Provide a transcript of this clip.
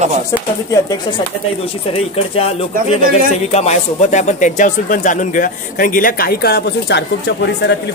शिक्षण समिती अध्यक्ष संध्याताई जोशी सर हे इकडच्या लोकप्रिय नगरसेविका माझ्यासोबत आहे. आपण त्यांच्यापासून पण जाणून घेऊया, कारण गेल्या काही काळापासून चारकोपच्या परिसरातील.